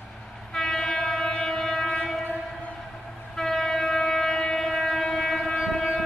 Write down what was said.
(no speech)